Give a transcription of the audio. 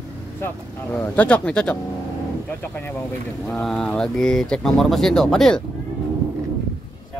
Siap. Cocok nih, cocok. Cocok kayaknya Bang Benjol. Nah, lagi cek nomor mesin tuh, Padil.